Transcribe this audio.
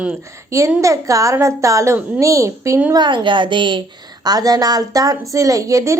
எந்த காரணத்தாலும் நீ பின்வாங்காதே. அதனால் தான் சில எதிர்.